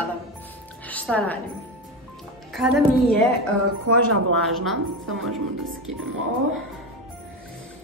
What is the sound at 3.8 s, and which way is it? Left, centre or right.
Speech, right.